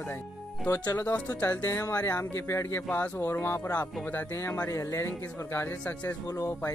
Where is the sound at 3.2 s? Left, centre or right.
Left.